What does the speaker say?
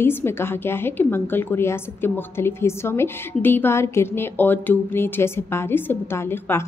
में कहा गया है कि मंगल को रियासत के मुख्तलिफ हिस्सों में दीवार गिरने और डूबने जैसे बारिश से मुतालिक।